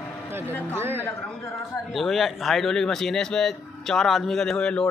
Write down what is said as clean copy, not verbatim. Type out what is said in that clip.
देखो ये hydraulic machine है, इसमें 4 आदमी का देखो ये लोड।